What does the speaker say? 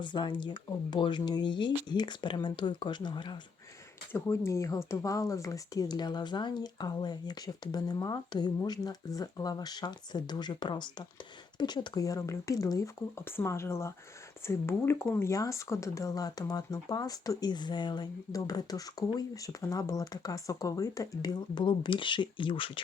Лазаньї. Обожнюю її і експериментую кожного разу. Сьогодні я готувала з листів для лазаньї, але якщо в тебе нема, то і можна з лаваша, це дуже просто. Спочатку я роблю підливку, обсмажила цибульку, м'яско, додала томатну пасту і зелень. Добре тушкую, щоб вона була така соковита і було більше юшечки.